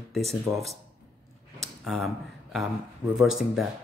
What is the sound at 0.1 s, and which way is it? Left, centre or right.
Speech, centre.